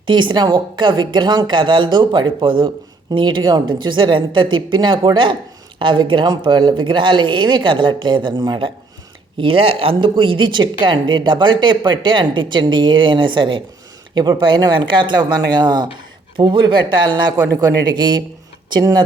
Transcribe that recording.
తీసిన ఒక్క విగ్రహం కదలదు, పడిపోదు, నీట్గా ఉంటుంది. చూసారు, ఎంత తిప్పినా కూడా ఆ విగ్రహాలు ఏమీ కదలట్లేదు అనమాట. ఇలా అందుకు ఇది చిట్కా అండి. డబల్ టేప్ పట్టే అంటించండి ఏదైనా సరే. ఇప్పుడు పైన వెనకాతల మన పువ్వులు పెట్టాలన్నా కొన్ని కొన్నిటికి చిన్న.